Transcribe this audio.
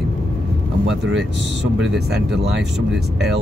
And whether it's somebody that's end of life, somebody that's ill.